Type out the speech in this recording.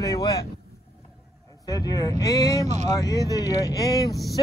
They went. I said your aim or either your aim.